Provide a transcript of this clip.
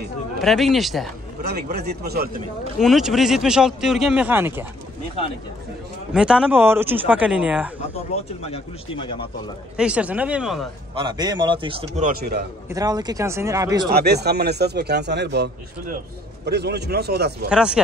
Пробег nechta? Пробег 176 ming. 13 176 ta yurgan, mexanika. Mexanika. Metani bor, 3-поколение. Motorlar ochilmagan, ключ tegmagan motorlar. Tekshirsin bemalol. Mana bemalol tekshirib ko'ra olishaveradi. Gidravlika, konditsioner, ABS. ABS hamma narsasi bor, konditsioner bor. 113 million savdosi bor. Краска.